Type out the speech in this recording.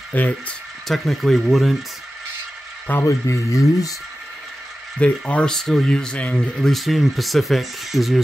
It technically wouldn't probably be used. They are still using, at least Union Pacific is using.